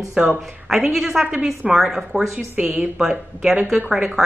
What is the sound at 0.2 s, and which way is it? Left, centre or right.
Speech, centre.